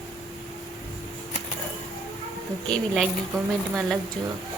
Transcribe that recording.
તો કેવી લાગી કોમેન્ટમાં લખજો.